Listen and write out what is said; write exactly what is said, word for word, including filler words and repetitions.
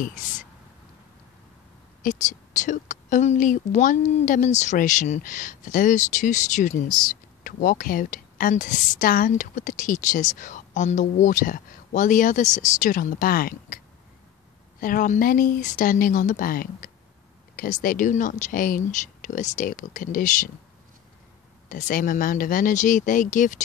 It took only one demonstration for those two students to walk out and stand with the teachers on the water while the others stood on the bank. There are many standing on the bank because they do not change to a stable condition. The same amount of energy they give.